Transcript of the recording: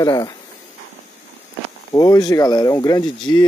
Hoje, galera, é um grande dia.